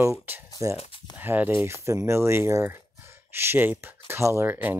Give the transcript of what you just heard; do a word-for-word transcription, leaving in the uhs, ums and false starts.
Boat that had a familiar shape, color, and